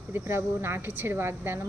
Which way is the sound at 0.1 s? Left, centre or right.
Right.